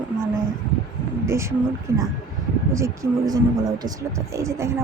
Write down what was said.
মানে দেশি মুরগি না, ওই যে কী মুরগি যেন বলা ওইটা ছিল। তো এই যে দেখেন।